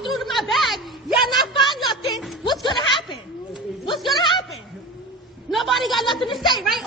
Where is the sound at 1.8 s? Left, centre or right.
Centre.